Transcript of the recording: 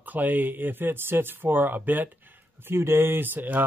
Clay, if it sits for a bit, a few days,